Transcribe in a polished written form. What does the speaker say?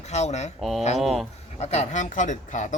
เข้านะ อ๋อ ทางดูดอากาศห้ามเข้าเด็ดขาด